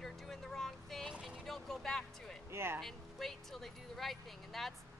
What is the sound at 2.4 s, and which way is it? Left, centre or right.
Speech, right.